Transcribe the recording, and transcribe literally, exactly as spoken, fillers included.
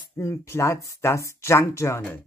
Platz das Junk Journal.